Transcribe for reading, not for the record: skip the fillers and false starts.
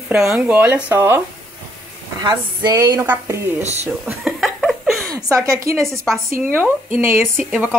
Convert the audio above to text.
Frango, olha só. Arrasei no capricho. Só que aqui nesse espacinho e nesse eu vou colocar.